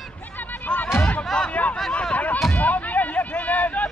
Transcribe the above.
Komm vor mir! Komm vor mir, hier, Pinnen!